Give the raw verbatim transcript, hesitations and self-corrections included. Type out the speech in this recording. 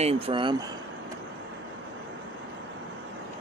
Came from.